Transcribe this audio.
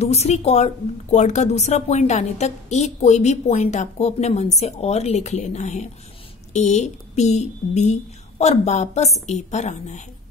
दूसरी क्वाड का दूसरा पॉइंट आने तक एक कोई भी पॉइंट आपको अपने मन से और लिख लेना है, A P B, और वापस ए पर आना है।